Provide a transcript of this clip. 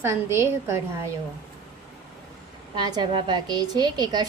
સંદેહ કઢાયો. પાંચા બાપા કહે છે કે.